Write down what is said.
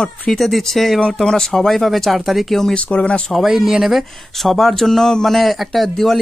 ফ্রিতে দিচ্ছে এবং তোমরা সবাই পাবে 4 তারিখ, কেউ মিস করবে না, সবাই নিয়ে নেবে। সবার জন্য মানে একটা দিওয়ালি।